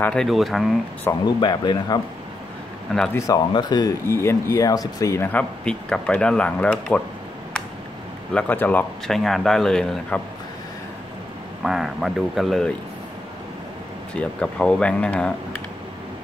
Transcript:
ชาร์จให้ดูทั้ง 2 รูปแบบเลยนะครับ อันดับที่ 2 ก็คือ ENEL 14 นะครับพลิกกลับไปด้านหลังแล้วกด แล้วก็จะล็อกใช้งานได้เลยนะครับ มาดูกันเลย เสียบกับ power bank นะฮะ